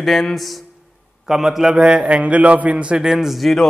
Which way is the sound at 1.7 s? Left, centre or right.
Centre.